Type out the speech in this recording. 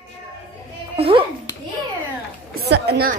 So, not.